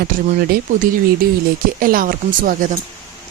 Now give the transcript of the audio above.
മാട്രിമോണിയുടെ പുതിയൊരു വീഡിയോയിലേക്ക് എല്ലാവർക്കും സ്വാഗതം.